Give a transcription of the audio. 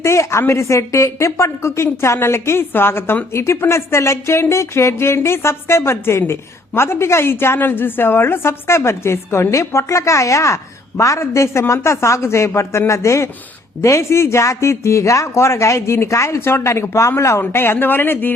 Amirisetti tip and cooking ఛానల్కి స్వాగతం. ఈ టిప్ నచ్చితే లైక్ చేయండి, షేర్ చేయండి, సబ్స్క్రైబర్ చేయండి. మొదటిగా ఈ ఛానల్ చూసేవాళ్ళు సబ్స్క్రైబర్ చేసుకోండి. పొట్లకాయ భారతదేశం అంతా సాగు చేయబడుతున్నది దేశీ జాతి తీగ కూరగాయ. దీని కాయలు చూడడానికి పాములా ఉంటాయి, అందువలనే దీని